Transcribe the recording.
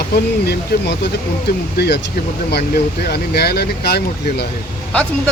आपण नेमके महत्त्वाचे कोणते मुद्दे याचिकेमध्ये मांडले होते आणि न्यायालयाने काय म्हटलेलं आहे? हाच मुद्दा.